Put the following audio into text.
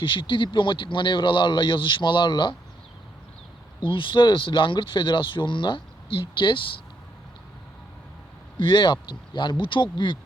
Çeşitli diplomatik manevralarla, yazışmalarla Uluslararası Langırt Federasyonu'na ilk kez üye yaptım. Yani bu çok büyük.